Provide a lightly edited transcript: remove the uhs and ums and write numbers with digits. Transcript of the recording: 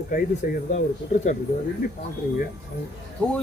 கைது செய்கிறதா ஒரு குற்றச்சாட்டு இருக்குது. அது எப்படி பார்க்குறீங்க?